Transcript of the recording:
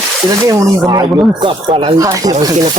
Ilagay mo na yung kamay mo. Ayop ka, parang.